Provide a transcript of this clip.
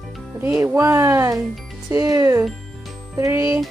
Ready? 1, 2, 3.